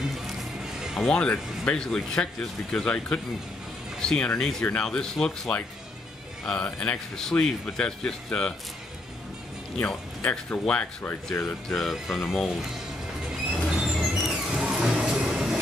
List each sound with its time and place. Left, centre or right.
0.3 s music: centre
1.0 s a man's voice: centre
9.8 s a man's voice: centre
11.7 s speech: centre
13.3 s train: centre